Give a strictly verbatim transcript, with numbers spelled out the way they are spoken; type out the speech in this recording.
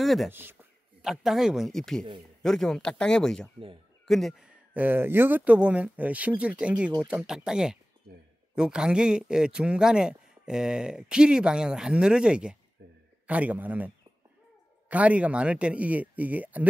거든. 딱딱하게 보여, 잎이. 네. 이렇게 보면 딱딱해 보이죠. 네. 근데 어, 이것도 보면 어, 심지를 당기고 좀 딱딱해. 네. 요 간격이 에, 중간에 에, 길이 방향을 안 늘어져 이게. 네. 가리가 많으면. 가리가 많을 때는 이게 이게.